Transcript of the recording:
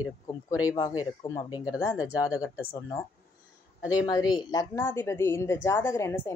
இருக்கும், குறைவாக இருக்கும் அப்படிங்கிறத அந்த ஜாதகர்கிட்ட சொன்னோம். அதே மாதிரி லக்னாதிபதி இந்த ஜாதகர் என்ன செய்யணும்?